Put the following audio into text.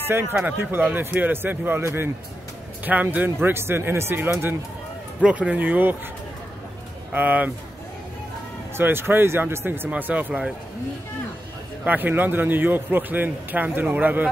Same kind of people that live here, the same people that live in Camden, Brixton, inner city London, Brooklyn and New York. So it's crazy. I'm just thinking to myself, like, back in London or New York, Brooklyn, Camden or whatever,